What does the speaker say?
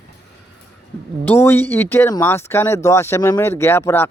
দুই ইটের মাঝখানে 10 mm এর গ্যাপ।